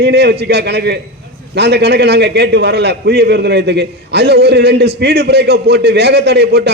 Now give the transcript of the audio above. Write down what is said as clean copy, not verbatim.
நீனே வச்சுக்க கணக்கு. நான் அந்த கணக்கை நாங்கள் கேட்டு வரல. புதிய பேருந்து நிலையத்துக்கு அதுல ஒரு 2 ஸ்பீடு பிரேக்கை போட்டு வேகத்தடையை போட்டு.